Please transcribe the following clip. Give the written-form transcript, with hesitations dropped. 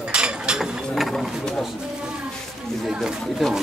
এটা।